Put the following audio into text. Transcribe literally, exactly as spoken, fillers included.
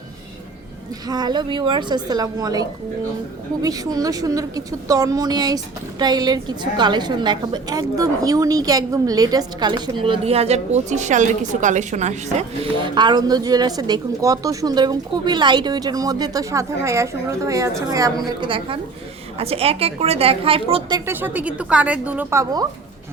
Hello viewers, আসসালামু আলাইকুম। খুবই সুন্দর সুন্দর কিছু তন্মনিয়া স্টাইলের কিছু কালেকশন দেখাবো, একদম ইউনিক, একদম লেটেস্ট কালেকশনগুলো। দুই হাজার পঁচিশ সালের কিছু কালেকশন আসছে আনন্দ জুয়েলার্সে। দেখুন কত সুন্দর এবং খুবই লাইট ওয়েটের মধ্যে। তো সাথে ভাইয়া সুব্রত ভাইয়া আছে, ভাইয়া আপনাদেরকে দেখান। আচ্ছা, এক এক করে দেখায়, প্রত্যেকটার সাথে কিন্তু কানের দুলো পাবো।